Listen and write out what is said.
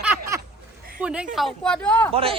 คุณเองเถ่ากว่าเด้อ บ่ได้